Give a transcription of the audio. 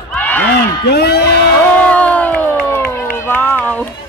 One, go! Oh, wow.